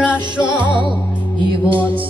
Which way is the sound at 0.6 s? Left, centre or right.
Right.